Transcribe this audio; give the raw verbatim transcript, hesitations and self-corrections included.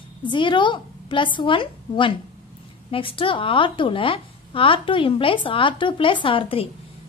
Zero plus one one. Next R டூவில் R two implies R two plus R three.